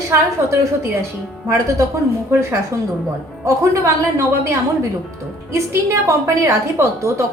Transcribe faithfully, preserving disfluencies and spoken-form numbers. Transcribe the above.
সাল সতেরোশো তিরাশি, ভারতে তখন মুঘল শাসন দুর্বল, অখণ্ড বাংলার নবাবী আমল বিলুপ্ত, ইস্ট ইন্ডিয়া কোম্পানির আধিপত্য।